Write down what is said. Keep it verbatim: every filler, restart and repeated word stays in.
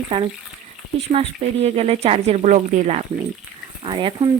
কারণ ক্রিসমাস পেরিয়ে গেলে চার্চের ব্লগ দিয়ে লাভ নেই। আর এখন।